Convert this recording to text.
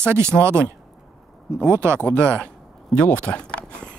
Садись на ладонь. Вот так вот, да. Делов-то.